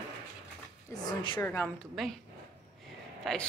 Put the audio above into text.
Vocês vão enxergar muito bem. Tá.